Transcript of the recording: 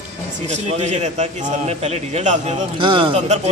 किसी कस्टमर का ये रहता है कि सर ने पहले डीजल डाल दिया था, तो डीजल तो अंदर।